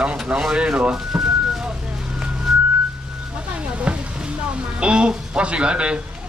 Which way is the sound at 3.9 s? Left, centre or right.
Right.